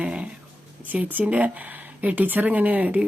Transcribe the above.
ചേച്ചീന്റെ teacher ഇങ്ങനെ ഒരു